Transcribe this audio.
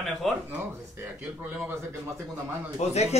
Mejor. No, pues aquí el problema va a ser que nomás tengo una mano. Pues deje.